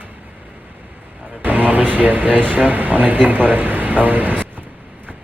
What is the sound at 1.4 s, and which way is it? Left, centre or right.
A man's voice, right.